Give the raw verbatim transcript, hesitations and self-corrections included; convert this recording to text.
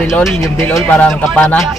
Bilol, yung bilol parang kapana.